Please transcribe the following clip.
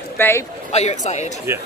Babe, are you excited? Yeah.